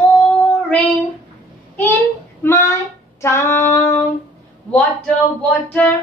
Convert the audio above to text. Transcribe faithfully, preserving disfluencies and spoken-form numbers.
Pouring in my town. Water, water.